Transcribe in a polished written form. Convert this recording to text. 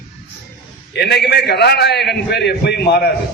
என்னைக்குமே கதாநாயகன் பேர் எப்பயும் மாறாது.